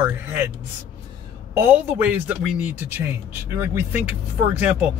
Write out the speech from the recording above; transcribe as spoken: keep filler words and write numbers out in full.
Our heads all the ways that we need to change. Like we think, for example,